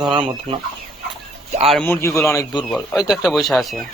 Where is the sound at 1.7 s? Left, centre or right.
Centre.